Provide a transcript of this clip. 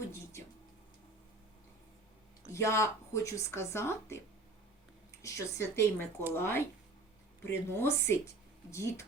Дітям. Я хочу сказати, що Святий Миколай приносить діткам.